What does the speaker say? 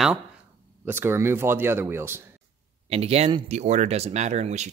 Now, let's go remove all the other wheels. And again, the order doesn't matter in which you